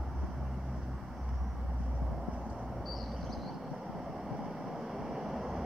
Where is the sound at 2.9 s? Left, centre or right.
Centre.